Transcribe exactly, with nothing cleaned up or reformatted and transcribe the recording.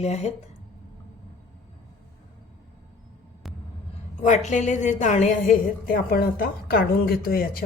आहेत. वाटलेले जे दाणे आहेत ते आपण आता काढून घेतो याच्या.